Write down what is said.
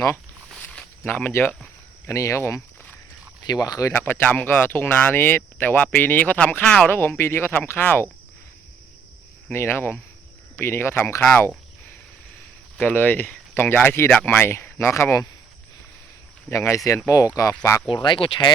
เนาะ น้ำมันเยอะอันนี้ครับผม ที่ว่าเคยดักประจำก็ทุ่งนานี้ แต่ว่าปีนี้เขาทำข้าวนะผม ปีนี้เขาทำข้าว นี่นะครับผม ปีนี้เขาทำข้าว ก็เลยต้องย้ายที่ดักใหม่เนาะครับผม ยังไงเซียนโป้ก็ฝากกดไลค์กดแชร์